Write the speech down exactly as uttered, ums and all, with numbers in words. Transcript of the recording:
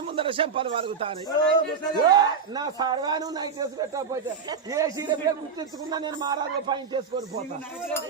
ముందర చెంపలు వలుగుతాను. ఏ, నా సర్వాను నైట్ డ్రెస్ పెట్టకపోతే ఏ చీర పేరు గుర్తించుకున్నా నేను మహారాజు పాయింట్ చేసుకొని పోతా.